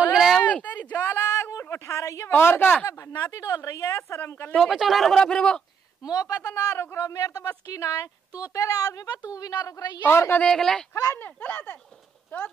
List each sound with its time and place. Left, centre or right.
0.1 s a sound: centre
0.4 s a sound: centre
0.9 s a sound: left
2.3 s speech: left
2.9 s a woman's voice: left
4.6 s speech: centre
6.0 s speech: left
10.0 s speech: left
10.4 s speech: centre
11.1 s speech: left